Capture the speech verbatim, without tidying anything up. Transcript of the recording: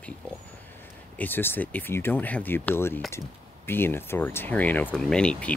people. It's just that if you don't have the ability to be an authoritarian over many people,